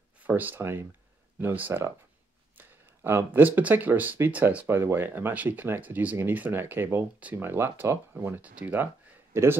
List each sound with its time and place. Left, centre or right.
0.2 s speech: right
0.6 s speech: right; by 4.6 s centre
4.6 s speech: right
9.3 s a man's voice: right